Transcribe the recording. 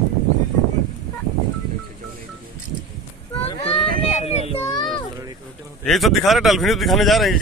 यही सब दिखा रहे, डॉल्फिन तो दिखाने जा रहे हैं।